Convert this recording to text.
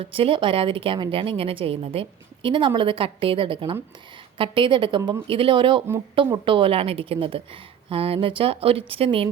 ചൊറിച്ചിൽ വരാതിരിക്കാൻ വേണ്ടിയാണ് ഇങ്ങനെ ചെയ്യുന്നത്. ഇനി നമ്മളിത് കട്ട് ചെയ്തെടുക്കണം. കട്ട് ചെയ്തെടുക്കുമ്പം ഇതിലോരോ മുട്ട് മുട്ട് പോലാണ് ഇരിക്കുന്നത്. എന്ന് വെച്ചാൽ ഒരിച്ചിരി.